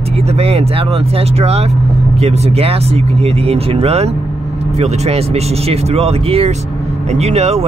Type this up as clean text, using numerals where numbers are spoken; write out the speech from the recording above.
To get the vans out on a test drive, give them some gas so you can hear the engine run, feel the transmission shift through all the gears, and you know.